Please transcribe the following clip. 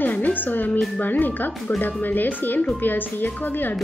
යන්නේ soya meet බන් එකක් ගොඩක්ම ලේසියෙන් රුපියල් 100ක් වගේ අඩු.